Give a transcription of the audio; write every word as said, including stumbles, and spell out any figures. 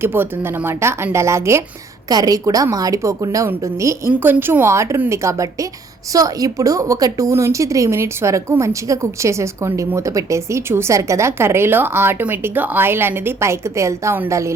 ఉడికిపోతుందన్నమాట. And అలాగే curry కూడా మాడిపోకుండా ఉంటుంది. ఇంకొంచెం వాటర్ ఉంది కాబట్టి సో ఇప్పుడు ఒక టూ నుంచి త్రీ మినిట్స్ వరకు మంచిగా కుక్ చేసేసుకోండి మూత పెట్టేసి. చూసారు కదా, కర్రీలో ఆటోమేటిక్గా ఆయిల్ అనేది పైకి తేలుతూ ఉండాలి.